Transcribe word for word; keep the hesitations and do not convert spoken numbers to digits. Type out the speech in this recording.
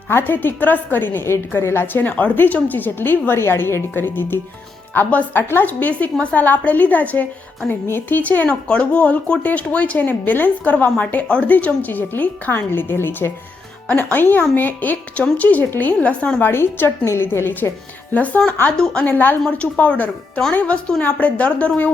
હાથેથી ક્રશ કરીને એડ કરેલા છે અને અડધી ચમચી જેટલી વરિયાળી એડ કરી દીધી. આ બસ આટલા જ બેસિક મસાલા આપણે લીધા છે. અને મેથી છે એનો કડવો હલકો ટેસ્ટ હોય છે, એને બેલેન્સ કરવા માટે અડધી ચમચી જેટલી ખાંડ લીધેલી છે. અને અહીંયા મેં એક ચમચી જેટલી લસણવાળી ચટણી લીધેલી છે. લસણ, આદુ અને લાલ મરચું પાવડર ત્રણેય વસ્તુને આપણે દરદરું એવું.